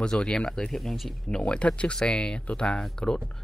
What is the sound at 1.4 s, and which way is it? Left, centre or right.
Speech, left.